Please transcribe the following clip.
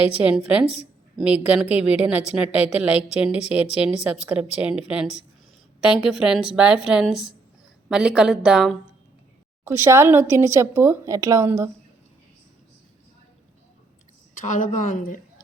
Try చేయండి friends. మీకు కనుక ఈ వీడియో నచ్చినట్టయితే లైక్ చేయండి, షేర్ చేయండి, సబ్స్క్రైబ్ చేయండి friends. Thank you friends. Bye friends. మళ్ళీ కలుద్దాం. కుషాల్, నువ్వు తిని చెప్పు ఎట్లా ఉందో. చాలా బాగుంది.